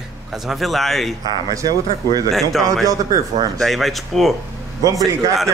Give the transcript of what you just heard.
Quase uma Velar aí. Ah, mas é outra coisa. Aqui é um carro de alta performance. Daí vai tipo... Vamos brincar que